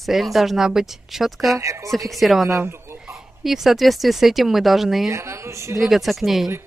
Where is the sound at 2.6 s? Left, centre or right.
Right.